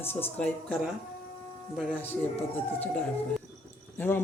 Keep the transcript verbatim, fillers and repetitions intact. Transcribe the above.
Subscribe करा. बघा, अशी या पद्धतीचे डाळ फ्राय. तेव्हा.